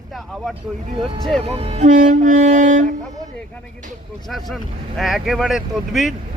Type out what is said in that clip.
আবার তৈরি হচ্ছে এবং দেখাবো যে এখানে কিন্তু প্রশাসন একেবারে তদবির।